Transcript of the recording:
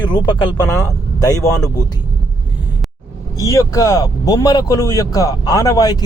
రూపకల్పన దైవానుభూతి. ఈ యొక్క బొమ్మల కొలువు యొక్క ఆనవాయితీ.